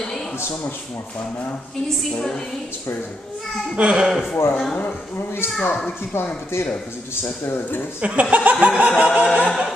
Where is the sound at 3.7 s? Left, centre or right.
Centre.